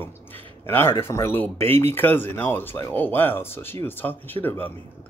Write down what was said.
And I heard it from her little baby cousin. I was like, oh, wow. So she was talking shit about me.